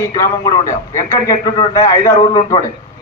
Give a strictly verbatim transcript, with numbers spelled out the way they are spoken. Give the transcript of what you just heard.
ఈ గ్రామం కూడా ఉండే. వెనకటికి ఎట్లుంటుండే, ఐదారు ఊర్లు ఉంటుండే.